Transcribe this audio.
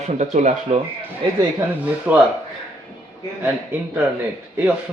অপশনটা চলে আসলো। এই যে এখানে network and internet, এই অপশন।